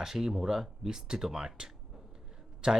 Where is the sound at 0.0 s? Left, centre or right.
Centre.